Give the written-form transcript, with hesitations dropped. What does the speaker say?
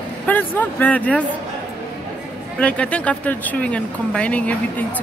But it's not bad, yes. Like, I think after chewing and combining everything.